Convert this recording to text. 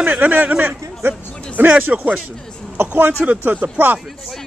Let me ask you a question. According to the prophets.